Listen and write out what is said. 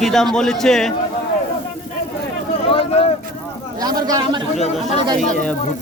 কি দাম বলেছে? প্রিয় দর্শক, এই।